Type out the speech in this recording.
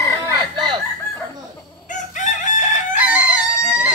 14.